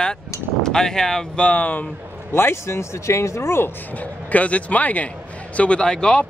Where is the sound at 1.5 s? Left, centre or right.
Left.